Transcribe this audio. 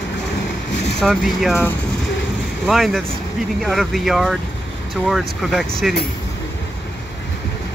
It's on the line that's leading out of the yard towards Quebec City.